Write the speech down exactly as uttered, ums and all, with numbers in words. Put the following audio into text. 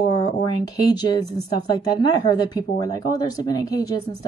Or in cages and stuff like that. And I heard that people were like, oh, they're sleeping in cages and stuff.